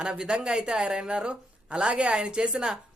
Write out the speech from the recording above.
అన్న విధంగా అయితే ఆయన అన్నారు. అలాగే ఆయన చేసిన